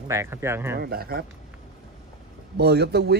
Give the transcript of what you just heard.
Cũng đạt hết trơn ha. Nó đạt hết. 10 gấp tứ quý.